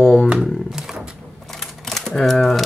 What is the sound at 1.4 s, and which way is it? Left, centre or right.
Typewriter, centre.